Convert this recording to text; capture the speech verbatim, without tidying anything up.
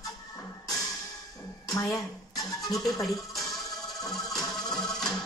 மாயா, நீ போய் படி.